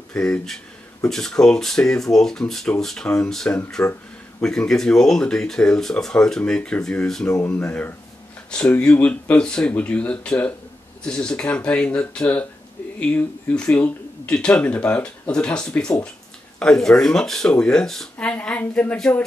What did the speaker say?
Page, which is called Save Walthamstow's Town Centre. We can give you all the details of how to make your views known there. So you would both say, would you, that this is a campaign that you feel determined about and that has to be fought? I very much so, yes. And the majority.